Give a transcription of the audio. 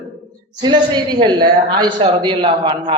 சில செய்திகள்ல ஆயிஷா ரலியல்லாஹு அன்ஹா.